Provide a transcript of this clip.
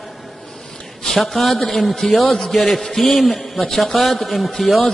چقدر امتیاز گرفتیم و چقدر امتیاز.